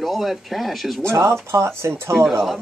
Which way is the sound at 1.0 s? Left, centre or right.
Right.